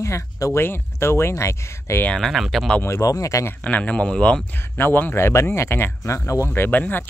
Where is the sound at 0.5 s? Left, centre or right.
Left.